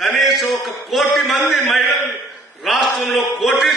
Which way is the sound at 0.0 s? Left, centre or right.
Centre.